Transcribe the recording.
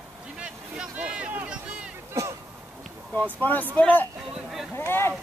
Go on, spin it, spin it!